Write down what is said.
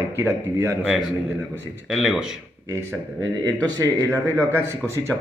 Cualquier actividad, no solamente en la cosecha. El negocio. Exactamente. Entonces el arreglo acá se cosecha.